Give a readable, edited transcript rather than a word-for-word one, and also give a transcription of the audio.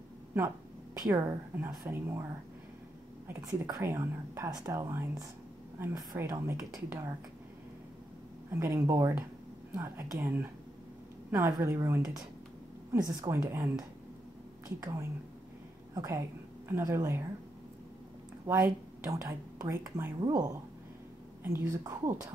Not pure enough anymore. I can see the crayon or pastel lines. I'm afraid I'll make it too dark. I'm getting bored. Not again. Now I've really ruined it. When is this going to end? Keep going. Okay, another layer. Why don't I break my rule and use a cool tone?